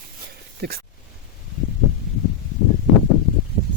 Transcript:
Текст.